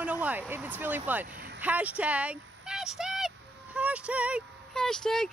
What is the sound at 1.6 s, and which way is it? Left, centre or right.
Speech, centre.